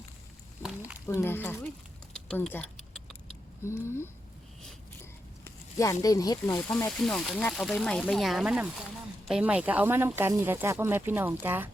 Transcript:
เบิ่งเนี่ยค่ะ เบิ่งจ้ะ ย่านเด่นเฮ็ดหน่อยพ่อแม่พี่น้องก็งัดเอาใบใหม่ใบหญ้ามานำ ใบใหม่ก็เอามานำกันนี่ละจ้าพ่อแม่พี่น้องจ้า